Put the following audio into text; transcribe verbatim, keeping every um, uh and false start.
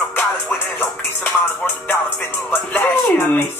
God is with me. Your peace of mind is worth a dollar fifty. But last year I made.